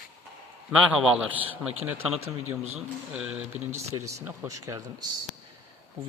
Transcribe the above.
Merhabalar. Makine tanıtım videomuzun birinci serisine hoş geldiniz. Bu